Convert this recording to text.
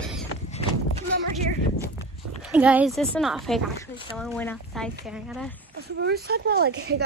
Mom, right here. Hey guys, this is not fake. Actually, someone went outside staring at us. We were just talking about like, hey.